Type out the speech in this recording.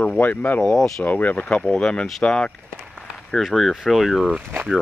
White metal also. We have a couple of them in stock. Here's where you fill your